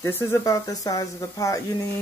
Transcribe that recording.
This is about the size of the pot you need.